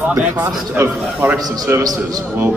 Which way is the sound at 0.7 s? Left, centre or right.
Right.